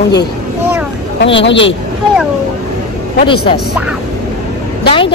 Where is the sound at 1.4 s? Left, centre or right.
Left.